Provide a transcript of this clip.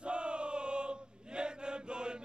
Jetën dojmë.